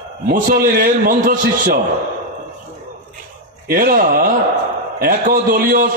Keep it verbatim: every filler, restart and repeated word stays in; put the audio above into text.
মুসোলিনির মন্ত্রশিষ্য। এরা একদলীয়।